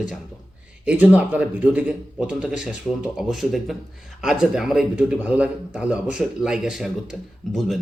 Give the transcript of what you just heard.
জানবো। এই জন্য আপনারা ভিডিওটিকে প্রথম থেকে শেষ পর্যন্ত অবশ্যই দেখবেন। আর যাতে আমার এই ভিডিওটি ভালো লাগে তাহলে অবশ্যই লাইক আর শেয়ার করতে ভুলবেন।